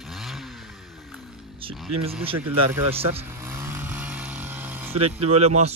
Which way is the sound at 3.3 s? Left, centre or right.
Centre.